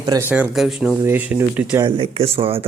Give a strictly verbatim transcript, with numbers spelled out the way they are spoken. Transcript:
പ്രേക്ഷകർക്ക് Vishnu creation YouTube ചാനലിലേക്ക് സ്വാഗതം.